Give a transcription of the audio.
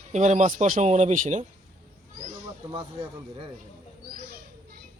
এবারে মাছ পাওয়ার সম্ভাবনা বেশি না? তো মাছ এখন ধরে।